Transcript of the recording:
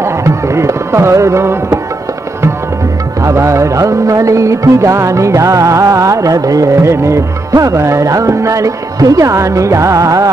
خبرم علی تیجانی یار دے خبرم علی تیجانی۔